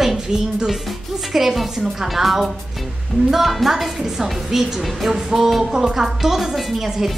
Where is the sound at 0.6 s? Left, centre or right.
Centre.